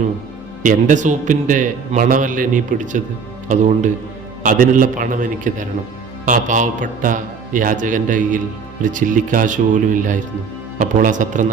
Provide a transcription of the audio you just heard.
എന്റെ സൂപ്പിന്റെ മണമല്ലേ നീ പിടിച്ചത്, അതുകൊണ്ട് അതിനുള്ള പണം എനിക്ക് തരണം. ആ പാവപ്പെട്ട യാചകന്റെ കയ്യിൽ ഒരു ചില്ലിക്കാശ് പോലും ഇല്ലായിരുന്നു. അപ്പോൾ ആ സത്രം